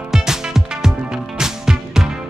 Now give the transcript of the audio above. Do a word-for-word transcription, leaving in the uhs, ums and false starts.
(no speech)